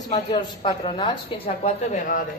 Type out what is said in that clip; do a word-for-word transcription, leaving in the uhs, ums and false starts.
Majors patronals fins a quatre vegades.